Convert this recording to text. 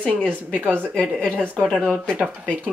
Is because it has got a little bit of baking.